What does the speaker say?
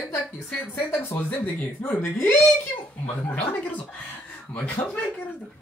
洗濯機、洗濯掃除全部できん。料理もできん。キモ。お前もう顔面いけるぞ。お前顔面いけるぞ。